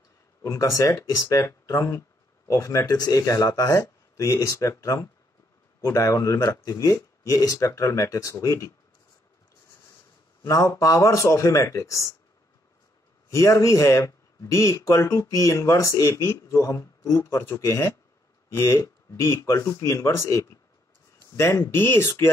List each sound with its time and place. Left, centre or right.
0.4 s speech: left
2.4 s speech: left
10.4 s speech: left
13.3 s speech: left
19.1 s speech: left
21.5 s speech: left